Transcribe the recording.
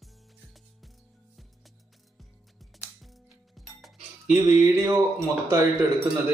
ഈ വീഡിയോ മൊത്തമായിട്ട് എടുക്കുന്നത്.